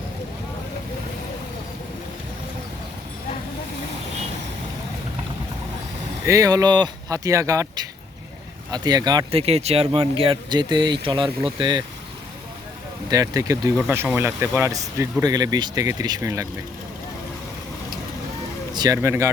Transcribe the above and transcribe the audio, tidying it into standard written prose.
এই হলো হাতিয়া ঘাট। হাতিয়া ঘাট থেকে চেয়ারম্যান গেট যেতে এই ট্রলারগুলোতে 1.5 থেকে 2 ঘন্টা সময় লাগতে পারে, আর স্পিড বোটে গেলে 20 থেকে 30 মিনিট লাগবে। চেয়ারম্যান ঘাট।